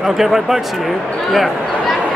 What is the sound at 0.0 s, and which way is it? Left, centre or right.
Speech, centre.